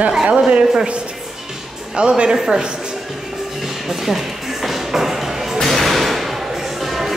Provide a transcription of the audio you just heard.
No, elevator first. Elevator first. Let's go.